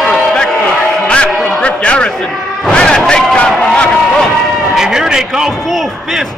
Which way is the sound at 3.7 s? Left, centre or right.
Centre.